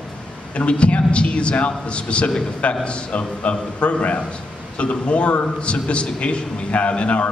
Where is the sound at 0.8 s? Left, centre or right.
Left.